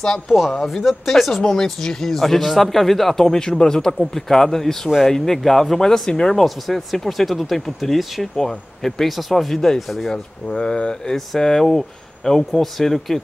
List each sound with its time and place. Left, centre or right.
0.5 s speech: centre
1.4 s speech: centre
10.0 s speech: centre
11.1 s speech: centre